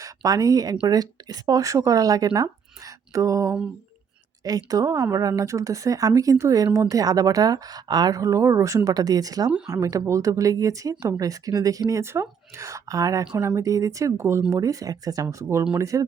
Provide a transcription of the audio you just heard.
পানি একবারে স্পর্শ করা লাগে না। তো এই তো আমার রান্না চলতেছে। আমি কিন্তু এর মধ্যে আদা বাটা আর হলো রসুন বাটা দিয়েছিলাম, আমি এটা বলতে ভুলে গিয়েছি, তোমরা স্ক্রিনে দেখে নিয়েছো। আর এখন আমি দিয়ে দিচ্ছি গোলমরিচ 1 চা চামচ গোলমরিচের।